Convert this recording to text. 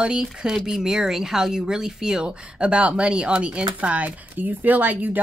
Could be mirroring how you really feel about money on the inside. Do you feel like you